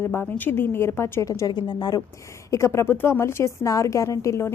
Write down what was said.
భావించి దీన్ని ఏర్పాటు చేయడం జరిగిందన్నారు. ఇక ప్రభుత్వం అమలు చేస్తున్న 6 గ్యారంటీల్లోని